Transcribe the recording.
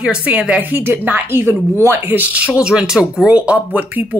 Here saying that he did not even want his children to grow up with people.